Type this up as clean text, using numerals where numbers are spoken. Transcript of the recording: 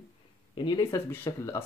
يعني ليست بالشكل.